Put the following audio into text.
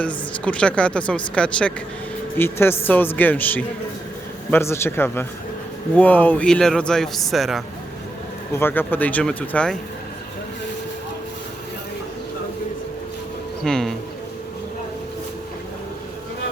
Z kurczaka, to są z kaczek i te są z gęsi. Bardzo ciekawe. Wow, ile rodzajów sera. Uwaga, podejdziemy tutaj.